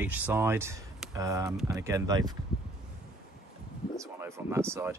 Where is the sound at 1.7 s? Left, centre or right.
Centre.